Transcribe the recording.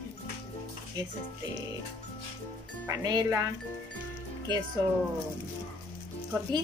Es panela, queso cotija.